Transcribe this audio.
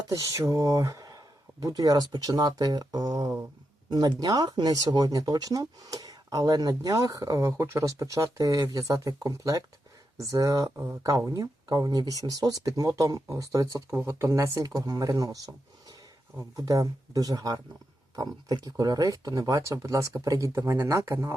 Що буду я розпочинати на днях, не сьогодні точно, але на днях хочу розпочати в'язати комплект з Кауні 800 з підмотом 100% тонесенького мериносу. Буде дуже гарно. Там такі кольори, хто не бачив, будь ласка, перейдіть до мене на канал.